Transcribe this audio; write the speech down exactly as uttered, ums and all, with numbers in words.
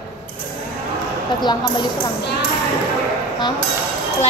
Satu langkah maju serang. Hah?